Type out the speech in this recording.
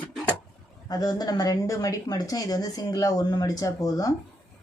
அது வந்து நம்ம ரெண்டு மடிப்பு மடித்தோம். இது வந்து சிங்கிளாக ஒன்று மடித்தா போதும்.